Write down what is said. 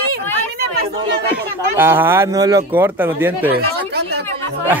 A mí me pasó una vez. Ajá, no lo cortan los dientes.